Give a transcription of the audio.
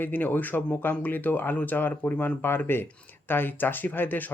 দিনে ওই সব মোকামগুলিতেও আলু যাওয়ার পরিমাণ বাড়বে। তাই চাষি ভাইদের।